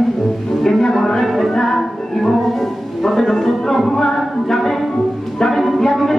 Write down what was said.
Que me hago respetar y vos sos de los otros más, ya ven que a mí me